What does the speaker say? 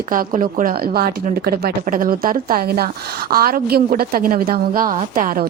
చికాకులు కూడా వాటి నుండి కూడా బయటపడగలుగుతారు. తగిన ఆరోగ్యం కూడా తగిన విధముగా తయారవుతుంది.